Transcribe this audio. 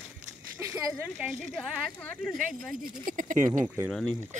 કાંઈ દીધું, હાથમાં આટલું રાઈટ બાંધી દીધું. કે શું કર્યું આની? શું?